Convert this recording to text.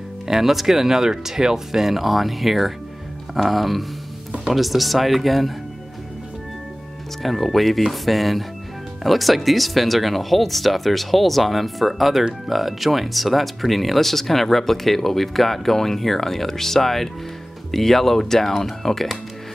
And let's get another tail fin on here. What is this side again? It's kind of a wavy fin. It looks like these fins are gonna hold stuff. There's holes on them for other joints, so that's pretty neat. Let's just kind of replicate what we've got going here on the other side. The yellow down, okay.